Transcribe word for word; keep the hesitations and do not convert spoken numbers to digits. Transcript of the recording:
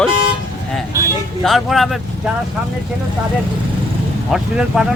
হ্যাঁ, তারপর আবার যারা সামনে ছিল তাদের হসপিটাল পাঠানো।